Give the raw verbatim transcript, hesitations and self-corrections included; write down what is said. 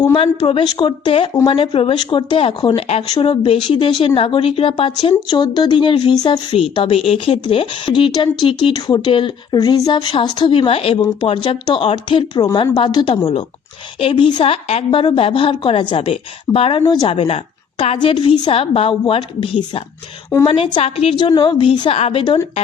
Oman প্রবেশ করতে ওমানে প্রবেশ করতে এখন একশোরও বেশি দেশের নাগরিকরা পাচ্ছেন চোদ্দ দিনের ভিসা ফ্রি। তবে এক্ষেত্রে return ticket, hotel reserve, স্বাস্থ্য বিমা এবং পর্যাপ্ত অর্থের প্রমাণ বাধ্যতামূলক। এই ভিসা একবারও ব্যবহার করা যাবে, বাড়ানো যাবে না। কাজের ভিসা বা ওয়ার্ক ভিসা। ওমানে চাকরির জন্য ভিসা আবেদন।